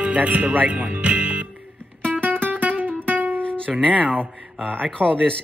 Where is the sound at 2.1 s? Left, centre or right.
Right.